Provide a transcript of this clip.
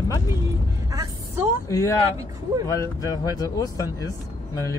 Mami. Ach so? Ja, wie cool. Weil heute Ostern ist, meine liebe.